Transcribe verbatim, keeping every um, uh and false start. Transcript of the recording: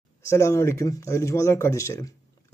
Selamünaleyküm. Hayırlı cumalar kardeşlerim.